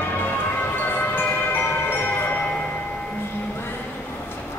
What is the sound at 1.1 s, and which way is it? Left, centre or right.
Emergency vehicle, left.